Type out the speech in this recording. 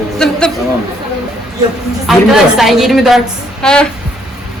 Dım dım. Tamam. Arkadaşlar 24. Ha.